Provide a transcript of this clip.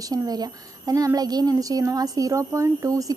വരിക. അതിന് നമ്മൾ അഗെയിൻ എന്ത് ചെയ്യുന്നു? ആ 0.26.